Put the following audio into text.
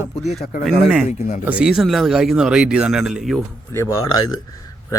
പുതിയ ചക്കയുടെ പിന്നെ നിൽക്കുന്നുണ്ട്. സീസൺ ഇല്ലാതെ കായ്ക്കുന്ന വെറൈറ്റി ഇതാണ്ടല്ലേ. അയ്യോ, വലിയ പാടായത്. ഒരു